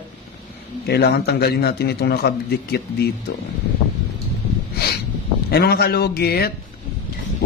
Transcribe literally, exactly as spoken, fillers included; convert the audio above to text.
Kailangan tanggalin natin itong nakadikit dito. Ay mga kalugit.